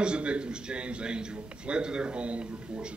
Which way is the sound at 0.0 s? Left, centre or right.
Right.